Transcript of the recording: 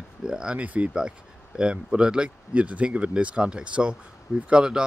Any feedback. But I'd like you to think of it in this context. So we've got a dog.